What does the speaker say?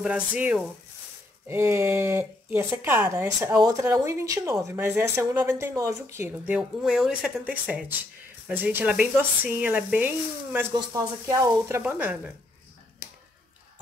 Brasil. E essa é cara, a outra era 1,29, mas essa é 1,99 o quilo, deu 1,77 euro. Mas, gente, ela é bem docinha, ela é bem mais gostosa que a outra banana.